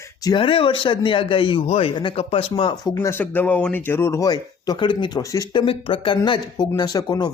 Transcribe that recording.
જ્યારે વરસાદની આગાહી હોય અને કપાસમાં ફૂગનાશક દવાઓની જરૂર હોય તો ખેડૂત મિત્રો, સિસ્ટમિક પ્રકારના જ ફૂગનાશકોનો.